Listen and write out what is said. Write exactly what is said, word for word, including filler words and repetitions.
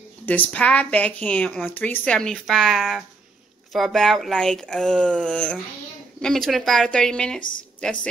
This pie back in on three seventy-five for about like uh maybe twenty-five to thirty minutes. That's it.